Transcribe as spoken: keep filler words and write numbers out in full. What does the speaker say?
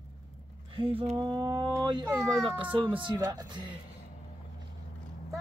ای وای ای وای و قصه مصیبت.